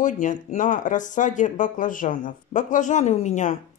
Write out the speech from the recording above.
Сегодня на рассаде баклажанов. Баклажаны у меня